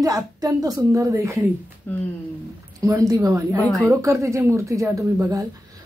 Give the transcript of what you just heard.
म्हणजे अत्यंत सुंदर देखणी म्हणून ती भवानी. आणि खरोखर तिची मूर्ती जेव्हा तुम्ही बघाल.